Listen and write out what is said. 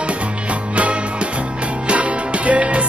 Que.